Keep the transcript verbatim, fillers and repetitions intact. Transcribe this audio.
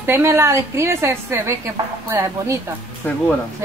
Usted me la describe, se, se ve que puede ser bonita. Segura.